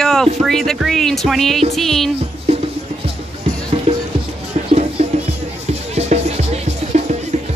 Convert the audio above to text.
Go, Free the Green 2018.